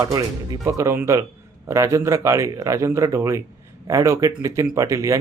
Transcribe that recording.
Patole, Deepak Raundal, Rajendra Kale, Rajendra Dhawale, advocate Nitin Patil.